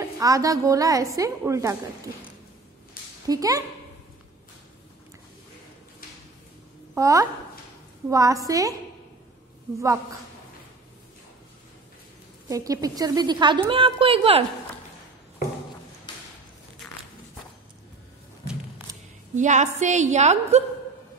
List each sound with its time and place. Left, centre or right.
0.2 s a woman's voice: centre
3.3 s a woman's voice: centre
7.0 s a woman's voice: centre
12.4 s a woman's voice: centre
18.5 s a sound: centre
19.3 s a woman's voice: right